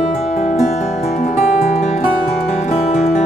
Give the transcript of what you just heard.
(no speech)